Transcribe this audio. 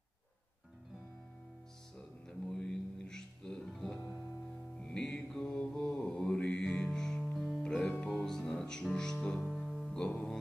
Sad nemoj ništa da mi govoriš, prepoznaću što god.